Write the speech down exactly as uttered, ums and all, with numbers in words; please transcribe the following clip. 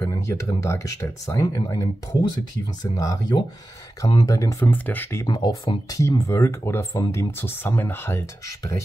Können hier drin dargestellt sein. In einem positiven Szenario kann man bei den fünf der Stäben auch vom Teamwork oder von dem Zusammenhalt sprechen.